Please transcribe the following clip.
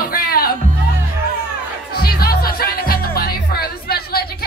Program. She's also trying to cut the money for the special education.